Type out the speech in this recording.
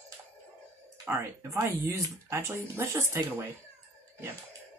Alright, if I use... Actually, let's just take it away. Yep.